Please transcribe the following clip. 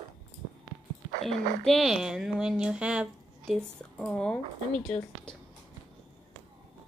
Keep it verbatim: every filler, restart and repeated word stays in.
And then when you have this all, let me just.